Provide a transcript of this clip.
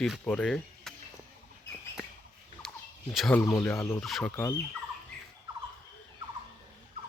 পরে ঝলমলে আলোর সকাল।